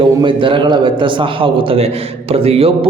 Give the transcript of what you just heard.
ಒಮ್ಮೆ ದರಗಳ ವ್ಯತ್ಯಾಸ ಆಗುತ್ತದೆ. ಪ್ರತಿಯೊಬ್ಬ.